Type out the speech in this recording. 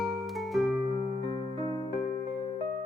(no speech)